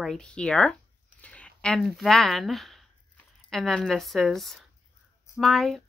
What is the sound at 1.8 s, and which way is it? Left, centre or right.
Speech, centre.